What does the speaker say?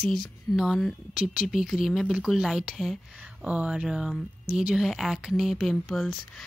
Non चिपचिपी cream है, बिल्कुल लाइट है। और ये जो है एक्ने, पिंपल्स।